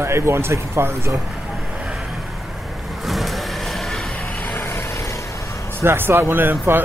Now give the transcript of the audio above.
Everyone taking photos of. So that's like one of them photos.